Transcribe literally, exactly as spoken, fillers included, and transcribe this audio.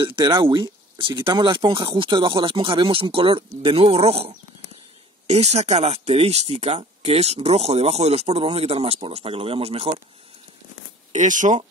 El Terawi, si quitamos la esponja, justo debajo de la esponja vemos un color de nuevo rojo. Esa característica, que es rojo debajo de los poros, vamos a quitar más poros para que lo veamos mejor. Eso.